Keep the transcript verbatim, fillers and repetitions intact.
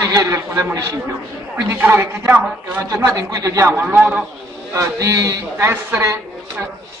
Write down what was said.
Del, del municipio. Quindi credo che chiediamo, è una giornata in cui chiediamo a loro eh, di essere eh,